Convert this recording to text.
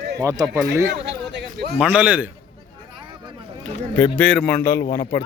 పాతపల్లి మండల్ ఏది? పెబ్బేరు మండల్, వనపర్తి.